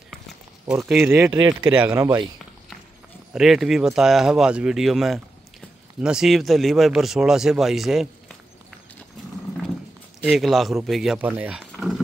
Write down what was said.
और कई rate rate करया करना भाई, रेट भी बताया है आज वीडियो में। नसीब तो ली भाई बरसोला से भाई से 1 लाख रुपए की अपन यार।